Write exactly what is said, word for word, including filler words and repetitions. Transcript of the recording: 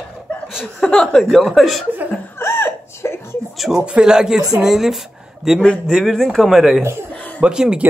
Yavaş. Çok felaketsin Elif. Demir, devirdin kamerayı. Bakayım bir kere.